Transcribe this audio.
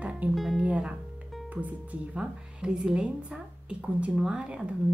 In maniera positiva, resilienza e continuare ad